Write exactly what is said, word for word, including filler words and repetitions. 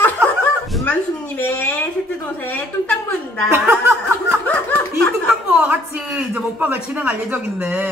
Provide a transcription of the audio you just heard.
윤만숙님의 셋째 동생 뚱땅보입니다. 이 뚱땅보와 같이 이제 먹방을 진행할 예정인데.